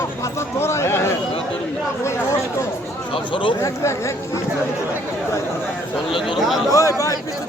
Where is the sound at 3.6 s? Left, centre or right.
Left.